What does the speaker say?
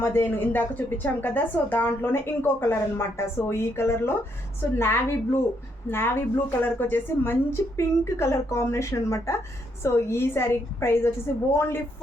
అదేను ఇందాక చూపించాం కదా, సో దాంట్లోనే ఇంకో కలర్ అనమాట. సో ఈ కలర్లో so navy blue కలర్కి వచ్చేసి మంచి pink colour combination అనమాట. సో ఈ శారీ ప్రైస్ వచ్చేసి ఓన్లీ